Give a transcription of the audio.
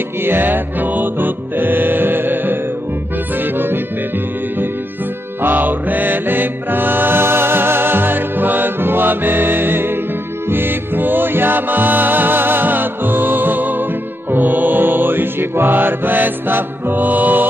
Que é todo teu. Sinto-me feliz ao relembrar quando amei e fui amado. Hoje guardo esta flor.